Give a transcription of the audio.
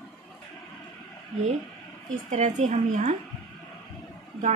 ये इस तरह से हम यहाँ।